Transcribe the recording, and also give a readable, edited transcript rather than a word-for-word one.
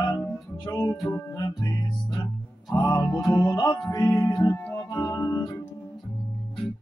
Csókot nem néztem, álmodol a vén kabát.